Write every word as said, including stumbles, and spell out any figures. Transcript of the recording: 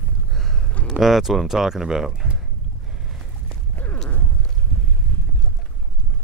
That's what I'm talking about.